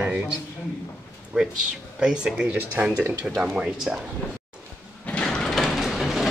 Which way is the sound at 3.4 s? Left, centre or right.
Centre.